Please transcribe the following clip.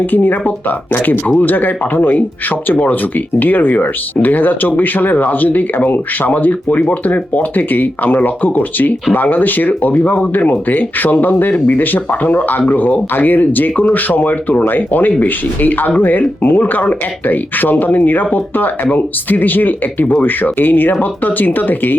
কি নিরাপত্তা, নাকি ভুল জায়গায় পাঠানোই সবচেয়ে বড় ঝুঁকি? ডিয়ার ভিউয়ার্স, 2024 সালের রাজনৈতিক এবং সামাজিক পরিবর্তনের পর থেকেই আমরা লক্ষ্য করছি, বাংলাদেশের অভিভাবকদের মধ্যে সন্তানদের বিদেশে পাঠানোর আগ্রহ আগের যে কোনো সময়ের তুলনায় অনেক বেশি। এই আগ্রহের মূল কারণ একটাই, সন্তানের নিরাপত্তা এবং স্থিতিশীল একটি ভবিষ্যৎ। এই নিরাপত্তা চিন্তা থেকেই।